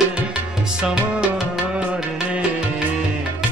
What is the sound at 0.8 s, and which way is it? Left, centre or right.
Music, right.